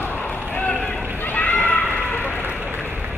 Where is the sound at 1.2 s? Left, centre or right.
Left.